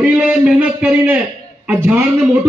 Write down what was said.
વડીલોએ મહેનત કરીને આ ઝાડને મોટું.